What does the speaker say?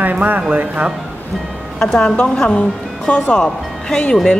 ายมากเลยครับ อาจารย์ต้องทำข้อสอบให้อยู่ใน